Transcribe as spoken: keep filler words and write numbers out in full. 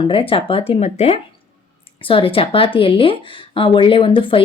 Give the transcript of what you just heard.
ಚಪಾತಿ ಮತ್ತು ಸಾರಿ ಚಪಾತಿಯಲ್ಲಿ ಒಳ್ಳೆ ಒಂದು ಫೈ.